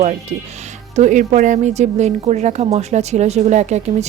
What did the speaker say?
আর কি। তো এরপরে আমি যে ব্লেন্ড করে রাখা মশলা ছিল সেগুলো একে একে আমি